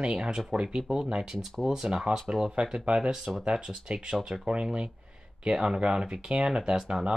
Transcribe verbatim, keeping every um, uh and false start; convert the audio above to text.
eight hundred forty people, nineteen schools, and a hospital affected by this. So with that, just take shelter accordingly. Get underground if you can. If that's not an